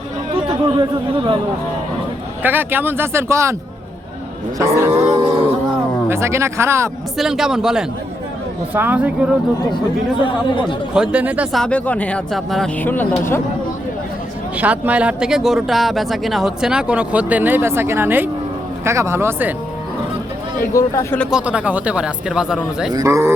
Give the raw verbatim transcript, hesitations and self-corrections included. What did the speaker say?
কাকা কেমন যাচ্ছেন কন? বেচা কিনা খারাপ। ছিলেন কেমন বলেন? খদ্দের নেতা চাবে কনে। আচ্ছা, আপনারা শুনলেন দর্শক, সাত মাইল হাট থেকে গরুটা বেচা কেনা হচ্ছে না, কোনো খদ্দের নেই, বেচা কেনা নেই। কাকা ভালো আছেন? এই গরুটা আসলে কত টাকা হতে পারে আজকের বাজার অনুযায়ী?